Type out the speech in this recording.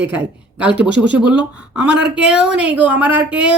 খাই। কালকে বসে বসে বললো, আমার আর কেউ নেই গো, আমার আর কেউ।